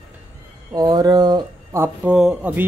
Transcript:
और आप अभी।